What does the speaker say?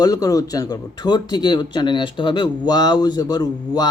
গোল করে উচ্চারণ করব, ঠোঁট থেকে উচ্চারণটা নিয়ে আসতে হবে। ওয়াও জবর ওয়া।